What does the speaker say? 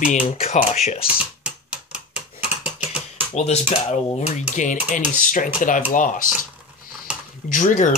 Being cautious. Well, this battle will regain any strength that I've lost. Driger